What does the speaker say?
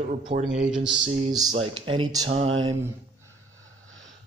Reporting agencies, like anytime.